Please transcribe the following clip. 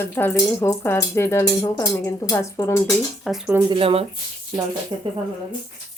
ডালে হোক আর যে ডালে হোক, আমি কিন্তু পাঁচফোড়ন দিই। পাঁচফোড়ন দিলে আমার ডালটা খেতে ভালো লাগে।